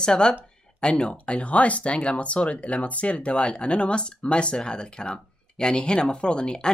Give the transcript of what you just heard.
السبب انه ال hoisting لما تصير الدوال anonymous ما يصير هذا الكلام. يعني هنا مفروض اني.